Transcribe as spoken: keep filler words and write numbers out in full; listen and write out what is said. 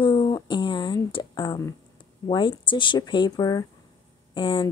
Glue and um, white tissue paper and.